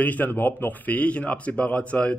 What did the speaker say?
Bin ich dann überhaupt noch fähig in absehbarer Zeit?